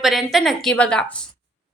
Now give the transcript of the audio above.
पर्यंत नक्की बघा.